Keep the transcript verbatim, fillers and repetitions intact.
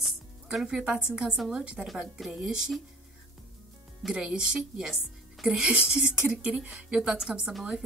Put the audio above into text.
Go for your thoughts and comments down below to that about Grayishi. Grayishi? Yes. Grayishi's Kirikiri. Your thoughts, comments down below. If you